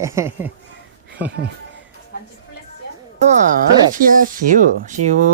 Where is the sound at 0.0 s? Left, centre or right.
Centre.